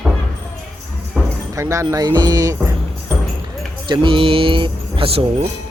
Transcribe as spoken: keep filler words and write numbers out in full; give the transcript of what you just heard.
ทางด้านในนี้ จะมีพระสงฆ์